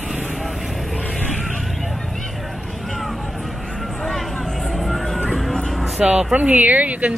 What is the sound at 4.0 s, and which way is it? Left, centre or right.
Vehicle, centre.